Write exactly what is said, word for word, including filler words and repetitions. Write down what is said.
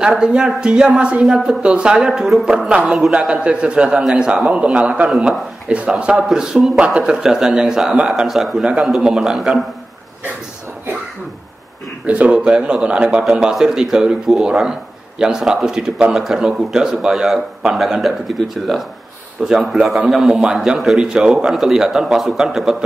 Artinya dia masih ingat betul, saya dulu pernah menggunakan kecerdasan yang sama untuk mengalahkan umat Islam. Saya bersumpah kecerdasan yang sama akan saya gunakan untuk memenangkan Islam. Ya, coba bayang nonton aneh padang pasir tiga ribu orang, yang seratus di depan negarno kuda supaya pandangan tidak begitu jelas. Terus yang belakangnya memanjang dari jauh kan kelihatan pasukan dapat.